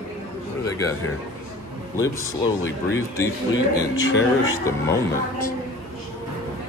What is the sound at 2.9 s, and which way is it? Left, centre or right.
Speech, centre.